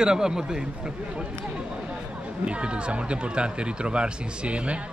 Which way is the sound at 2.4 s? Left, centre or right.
Right.